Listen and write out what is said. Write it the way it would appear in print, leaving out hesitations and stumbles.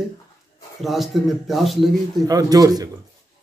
रास्ते में प्यास लगी तो और जोर से बोल।